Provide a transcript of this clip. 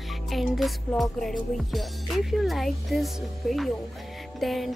End this vlog right over here. If you like this video, then